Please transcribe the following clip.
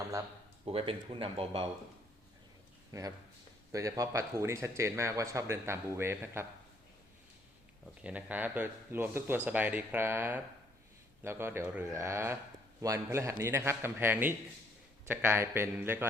อมรับบูเวฟเป็นผู้นำเบาๆนะครับ โดยเฉพาะปลาทูนี่ชัดเจนมากว่าชอบเดินตามบูเวฟนะครับ โอเคนะครับ โดยรวมทุกตัวสบายดีครับ แล้วก็เดี๋ยวเหลือ วันพฤหัสนี้นะครับกำแพงนี้ จะกลายเป็นเรียกว่า